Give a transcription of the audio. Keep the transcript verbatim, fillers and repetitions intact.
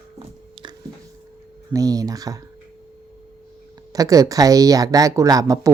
นี่นะคะ ถ้าเกิดใครอยากได้กุหลาบมาปลูก